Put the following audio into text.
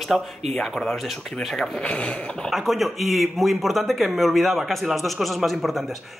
Gustado y acordaos de suscribirse acá. Ah, coño, y muy importante que me olvidaba casi las dos cosas más importantes.